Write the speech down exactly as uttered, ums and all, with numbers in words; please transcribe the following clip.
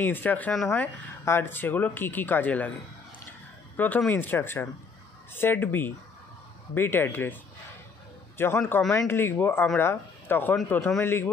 Instruction হয় আর সেগুলো কী কী কাজে লাগে। প্রথম instruction set B bit address. যখন কমান্ড লিখব আমরা, তখন প্রথমে লিখব।